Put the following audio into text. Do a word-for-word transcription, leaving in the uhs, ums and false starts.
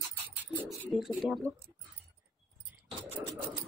देख सकते हैं आप लोग।